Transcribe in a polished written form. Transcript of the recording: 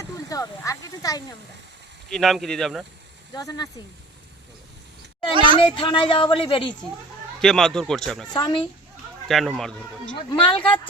তুলতে হবে, আর কিছু চাইনি আমরা। কি নাম কি দিদি আপনার? যশনা সিং। আমি এই থানায় যাওয়া বলে বেরিয়েছি। কে মারধর করছে আপনাকে? স্বামী। কেন মারধর করছে? মাল খাচ্ছে।